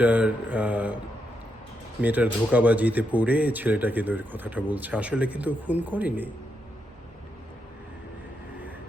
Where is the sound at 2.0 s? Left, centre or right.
Centre.